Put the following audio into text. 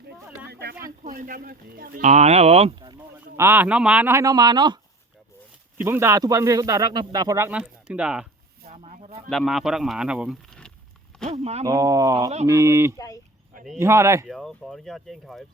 นะครับผม น้องหมาเนาะให้น้องหมาเนาะ ที่ผมด่าทุกวันไม่ใช่เขาด่ารักนะด่าเพราะรักนะถึงด่า ด่าหมาเพราะรักหมานะครับผม ก็มี ยี่ห้ออะไร เดี๋ยวขออนุญาตแจ้งข่าว